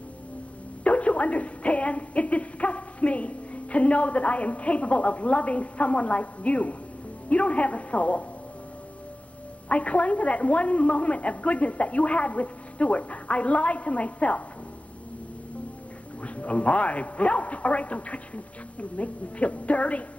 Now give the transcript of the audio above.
Don't you understand? It disgusts me to know that I am capable of loving someone like you. You don't have a soul. I clung to that one moment of goodness that you had with Stuart. I lied to myself. It wasn't a lie. Don't! All right, don't touch me. You make me feel dirty.